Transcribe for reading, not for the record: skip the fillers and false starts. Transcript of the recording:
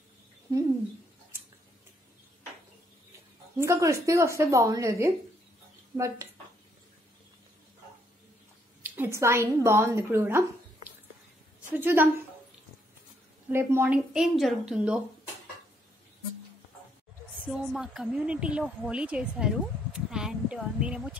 ఇంకా క్రిస్పీగా వస్తే బాగుండేది, but it's fine, బాగుంది ఇప్పుడు కూడా. సో చూద్దాం రేపు మార్నింగ్ ఏం జరుగుతుందో. సో మా కమ్యూనిటీలో హోలీ చేశారు అండ్ నేనేమో.